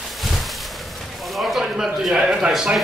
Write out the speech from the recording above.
Oh, I thought you meant the anti-siphon.